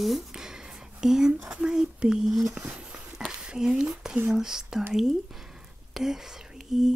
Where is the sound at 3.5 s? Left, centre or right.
Centre.